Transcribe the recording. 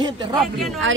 Gente rápido.